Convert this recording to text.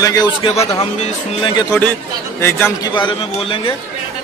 लेंगे, उसके बाद हम भी सुन लेंगे, थोड़ी एग्जाम के बारे में बोलेंगे।